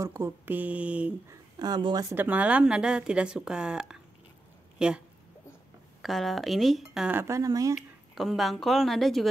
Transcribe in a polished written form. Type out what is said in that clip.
Kuping. Bunga sedap malam Nada tidak suka. Ya. Kalau ini apa namanya? Kembang kol Nada juga.